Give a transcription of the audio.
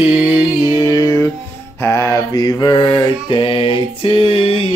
You. Happy birthday to you.